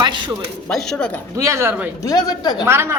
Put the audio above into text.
2200 ভাই। 2200 টাকা। 2000 ভাই। 2000 টাকা। মারেন।